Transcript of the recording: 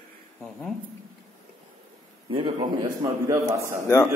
Ne, wir brauchen erstmal wieder Wasser. Ja.